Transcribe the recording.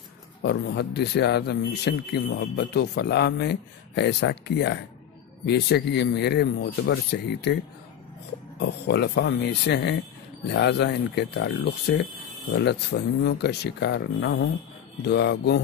और मुहद्दिस आज़म मिशन की मोहब्बत व फ़लाह में ऐसा किया है। बेशक ये मेरे मोतबर चहीते खुलफ़ा में से हैं, लिहाजा इनके ताल्लुक़ से गलत फ़हमियों का शिकार न हों। दुआगो।